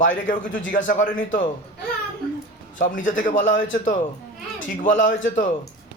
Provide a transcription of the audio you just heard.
বাইরে কেউ কিছু জিজ্ঞাসা করেনি তো? সব নিজে থেকে বলা হয়েছে তো? ঠিক বলা হয়েছে তো?